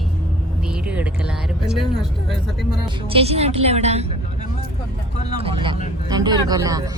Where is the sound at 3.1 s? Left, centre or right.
Centre.